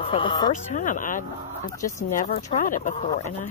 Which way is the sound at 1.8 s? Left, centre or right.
Centre.